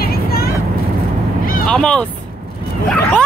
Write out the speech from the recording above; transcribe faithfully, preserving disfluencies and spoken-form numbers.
Almost.